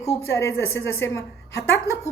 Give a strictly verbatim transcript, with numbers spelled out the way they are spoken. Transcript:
खूप सारे जसे जसे म हातातनं खूप.